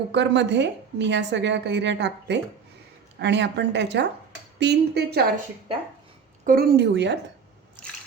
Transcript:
कुकरमध्ये मी ह्या सगळ्या कैऱ्या टाकते आणि आपण त्याच्या 3 ते 4 शिट्ट्या करून घेऊयात.